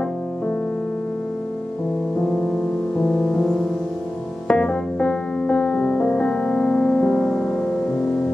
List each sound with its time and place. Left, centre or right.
2.1 s music: centre
4.5 s piano: centre